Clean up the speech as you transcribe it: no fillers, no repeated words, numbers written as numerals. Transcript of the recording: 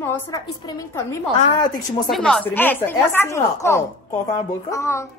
Mostra experimentando, me mostra. Ah, tem que te mostrar como é que experimenta? É, você tem que mostrar tudo. Assim, ó. Como? Ó, coloca na boca. Aham.